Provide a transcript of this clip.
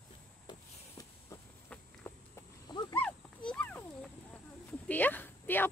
뭐가 뛰어? 뛰어?